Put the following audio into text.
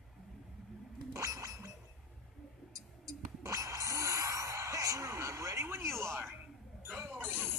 Hey, I'm ready when you are.